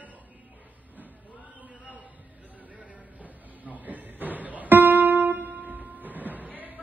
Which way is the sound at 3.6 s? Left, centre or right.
Right.